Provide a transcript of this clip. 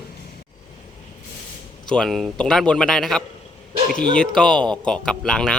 ส่วนตรงด้านบนบันไดนะครับ วิธียึดก็เกาะกับรางน้ำ